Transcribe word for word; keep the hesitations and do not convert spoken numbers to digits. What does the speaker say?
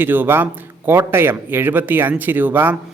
രൂപ, കോട്ടയം എഴുപത്തി അഞ്ച് രൂപ.